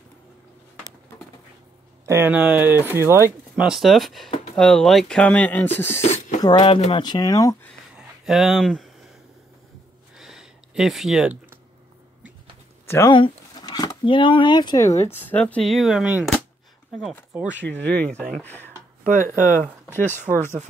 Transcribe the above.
And if you like my stuff, like, comment, and subscribe to my channel. If you don't, you don't have to. It's up to you. I mean, I'm not going to force you to do anything. But just for the